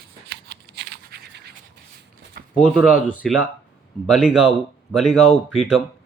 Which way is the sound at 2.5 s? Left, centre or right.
Centre.